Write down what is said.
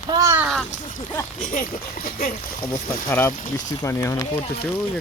অবস্থা খারাপ, বৃষ্টির পানি এখনো পড়তেছে। ওই যে।